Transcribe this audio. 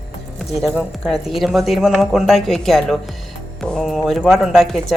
ജീരകം തീരുമ്പോൾ തീരുമ്പോൾ നമുക്ക് ഉണ്ടാക്കി വയ്ക്കാമല്ലോ. ഒരുപാട് ഉണ്ടാക്കി വെച്ചാൽ.